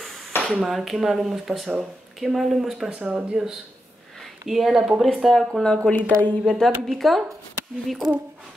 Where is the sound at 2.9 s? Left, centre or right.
Right.